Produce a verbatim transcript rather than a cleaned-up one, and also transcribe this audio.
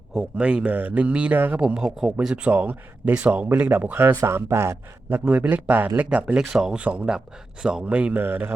หกไม่มา หนึ่ง มีนาครับผม หก หกเป็น สิบสอง ได้ สองเป็นเลขดับหก ห้า สาม แปด หลักหน่วยเป็นเลข แปด เลขดับเป็นเลข สอง สอง ดับ สอง ไม่มานะครับ